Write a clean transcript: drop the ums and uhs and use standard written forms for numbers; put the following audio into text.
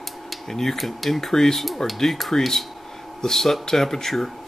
And you can increase or decrease the set temperature.